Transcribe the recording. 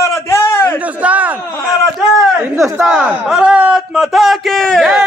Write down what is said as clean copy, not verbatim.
हमारा देश हिंदुस्तान, हमारा देश हिंदुस्तान, भारत माता की।